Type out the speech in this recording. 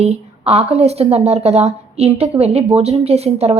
ఆకలేస్తుందన్నారు కదా, ఇంటికి వెళ్ళి భోజనం చేసిన తర్వాత.